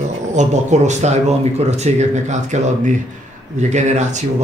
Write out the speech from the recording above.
Abba a korosztályba, amikor a cégeknek át kell adni, ugye generáció.